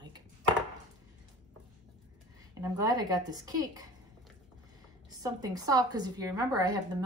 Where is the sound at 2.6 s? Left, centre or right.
Centre.